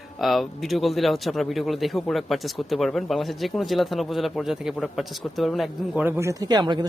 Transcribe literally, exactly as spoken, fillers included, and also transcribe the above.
Video call দিলে হচ্ছে আপনারা ভিডিও কল দেখেও প্রোডাক্ট পারচেস করতে পারবেন। বাংলাদেশের যে কোনো জেলা, থানা, উপজেলা পর্যায় থেকে প্রোডাক্ট পারচেস করতে পারবেন একদম ঘরে বসে থেকে। আমরা কিন্তু।